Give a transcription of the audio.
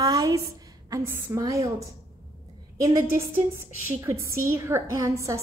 Eyes and smiled. In the distance, she could see her ancestors.